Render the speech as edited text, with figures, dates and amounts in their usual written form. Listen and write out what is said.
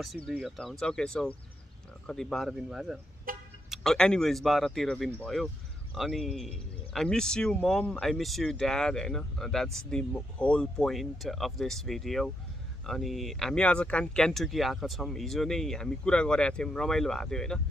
पर्सि 2 हप्ता हुन्छ। ओके, सो कति, 12 दिन भयो आज। एनिवेज, 12-13 दिन भयो। अनि I miss you, Mom, I miss you, Dad, होइन? That's the whole point of this video. अनि हामी आज केन्टुकी आएका छौँ। हिजो नै हामी कुरा गरेका थियौँ, रमाइलो भएको थियो, होइन?